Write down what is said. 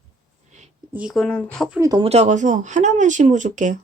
이거는 화분이 너무 작아서 하나만 심어줄게요.